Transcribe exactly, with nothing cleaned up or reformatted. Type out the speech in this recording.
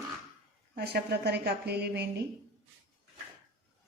अशा प्रकारे कापलेली भेंडी.